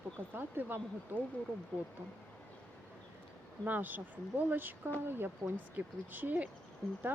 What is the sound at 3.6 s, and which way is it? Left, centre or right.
Speech, right.